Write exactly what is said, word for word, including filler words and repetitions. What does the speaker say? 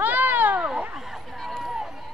Oh!